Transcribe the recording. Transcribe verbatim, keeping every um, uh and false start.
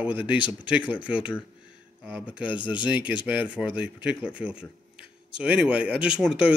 With a diesel particulate filter, uh, because the zinc is bad for the particulate filter. So anyway, I just want to throw